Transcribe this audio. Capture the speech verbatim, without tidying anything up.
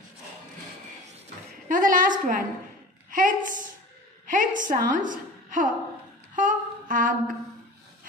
Now the last one, H. H sounds H, H, ag.